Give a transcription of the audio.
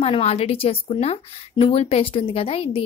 మనం ఆల్రెడీ చేసుకున్న నువ్వుల పేస్ట్ ఉంది కదా, ఇది.